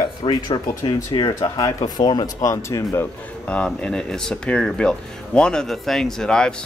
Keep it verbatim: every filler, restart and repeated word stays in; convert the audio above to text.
Got three triple toons here. It's a high performance pontoon boat, um, and it is superior built. One of the things that I've